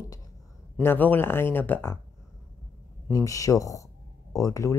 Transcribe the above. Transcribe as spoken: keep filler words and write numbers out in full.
נעבור לעין הבאה. נמשוך עוד לולאה.